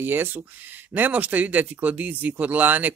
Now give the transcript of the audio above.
Jesu. Ne možete vidjeti kod Izi, kod Lane.